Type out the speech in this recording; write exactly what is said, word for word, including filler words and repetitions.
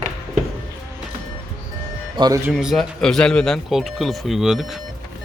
Aracımıza özel beden koltuk kılıfı uyguladık.